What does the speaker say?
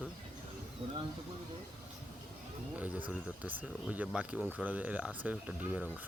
এই যে ছুরি ধরতেছে, ওই যে বাকি অংশটা আছে ওটা ডিমের অংশ।